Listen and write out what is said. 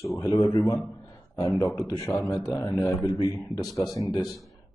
So hello everyone, I'm Dr. Tushar Mehta and I will be discussing this